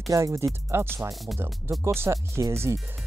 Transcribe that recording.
Krijgen we dit uitzwaaimodel, de Corsa GSI.